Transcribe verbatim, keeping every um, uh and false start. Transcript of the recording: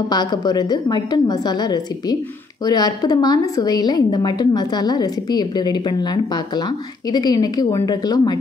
பார்க்க போகிறது mutton masala recipe. ஒரு அற்புதமான சுவையில் இந்த மட்டன் மசாலா ரெசிபி எப்படி ரெடி பண்ணலான்னு பார்க்கலாம். இதுக்கு இன்றைக்கி ஒன்றரை கிலோ மட்டன்.